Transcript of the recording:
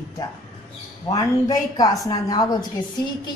Theta. 1 by cos, நான் ஞாபகம் வச்சுக்க, சிக்கு.